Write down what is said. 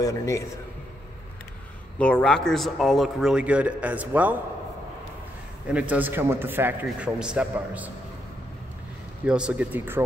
Underneath. Lower rockers all look really good as well. And it does come with the factory chrome step bars. You also get the chrome